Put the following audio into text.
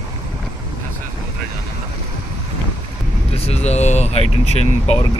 This is Godrej Ananda. This is a high tension power grid.